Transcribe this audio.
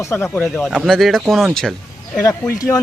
ব্যবস্থাটা করে দেওয়া। আপনাদের এটা কোন অঞ্চল? এটা কুলটি।